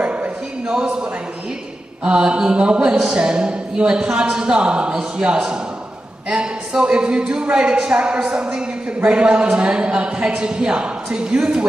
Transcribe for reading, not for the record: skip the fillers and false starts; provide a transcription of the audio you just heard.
But He knows what I need. 你们问神，因为他知道你们需要什么。 And so if you do write a check or something, you can 如 果 write it out 你们开支票， to Youth.